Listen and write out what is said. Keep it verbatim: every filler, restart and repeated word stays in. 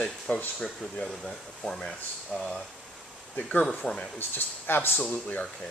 Take PostScript or the other formats. Uh, the Gerber format was just absolutely archaic.